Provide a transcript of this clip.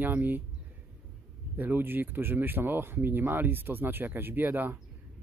Ludzi, którzy myślą, o, minimalizm to znaczy jakaś bieda.